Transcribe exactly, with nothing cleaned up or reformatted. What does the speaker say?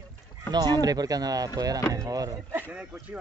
No, hombre, porque no va a poder, mejor.